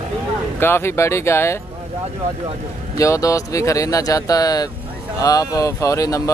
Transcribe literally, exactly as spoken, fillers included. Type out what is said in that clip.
काफ़ी बड़ी गाय है। जो दोस्त भी ख़रीदना चाहता है, आप फौरी नंबर।